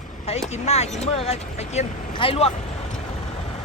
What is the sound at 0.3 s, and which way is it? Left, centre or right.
Speech, centre.